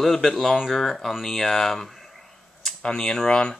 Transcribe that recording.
A little bit longer on the Inron.